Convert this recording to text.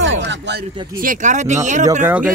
Si el carro es de hierro, yo creo que